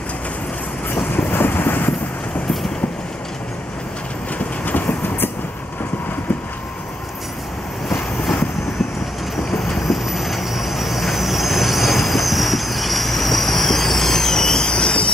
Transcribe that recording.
(no speech)